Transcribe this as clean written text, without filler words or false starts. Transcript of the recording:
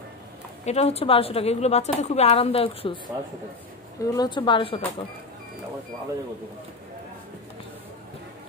এটা হচ্ছে 1200 টাকা। এগুলো বাচ্চাদের খুবই আরামদায়ক শুজ। এগুলো হচ্ছে 1200 টাকা।